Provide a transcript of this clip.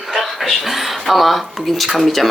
Ama bugün çıkamayacağım.